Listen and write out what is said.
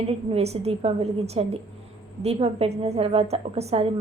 రెండింటిని వేసి దీపం వెలిగించండి. దీపం పెట్టిన తర్వాత ఒకసారి.